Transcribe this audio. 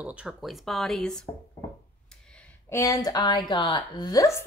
Little turquoise bodies. And I got this